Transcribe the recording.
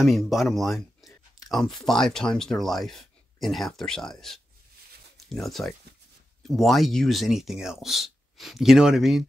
I mean, bottom line, I'm 5 times their life and half their size. You know, it's like, why use anything else? You know what I mean?